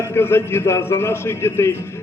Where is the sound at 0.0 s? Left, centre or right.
Left.